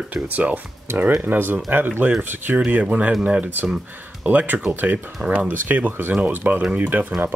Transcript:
To itself. Alright, and as an added layer of security, I went ahead and added some electrical tape around this cable because I know it was bothering you, definitely not.